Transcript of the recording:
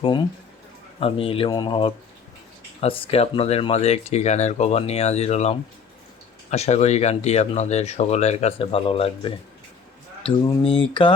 আমি লিমন হক। আজকে আপনাদের মাঝে একটি গানের কভার নিয়ে হাজির হলাম। আশা করি গানটি আপনাদের সকলের কাছে ভালো লাগবে। তুমি।